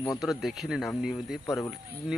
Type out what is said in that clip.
মন্ত্র দেখে নিন আপনি পরে বলে।